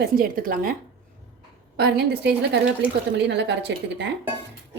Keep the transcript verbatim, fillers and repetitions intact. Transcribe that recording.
பிசைஞ்சு எடுத்துக்கலாங்க. பாருங்கள், இந்த ஸ்டேஜில் கருவேப்பிலையும் கொத்தமல்லியும் நல்லா கரைச்சி எடுத்துக்கிட்டேன்.